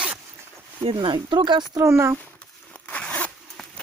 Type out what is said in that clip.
Jedna i druga strona.